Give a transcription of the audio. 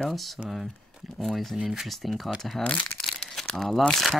So always an interesting card to have. Last pack.